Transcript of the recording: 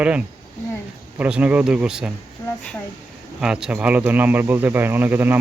করেন? হ্যাঁ। পড়াশোনা কত দূর করছেন? ক্লাস 5। আচ্ছা, ভালো তো, নাম্বার বলতে পারেন, অনেকে তো।